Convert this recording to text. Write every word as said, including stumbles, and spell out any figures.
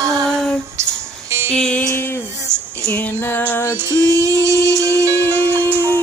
Heart is in a dream.